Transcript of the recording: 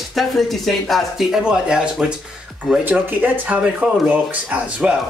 Definitely the same as the everyone else, which great looking. It's how it looks as well.